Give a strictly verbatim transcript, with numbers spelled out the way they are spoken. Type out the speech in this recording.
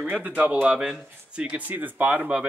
We have the double oven, so you can see this bottom oven.